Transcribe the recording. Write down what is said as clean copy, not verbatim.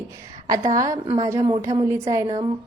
आता माझ्या मोठ्या मुलीचा आहे ना.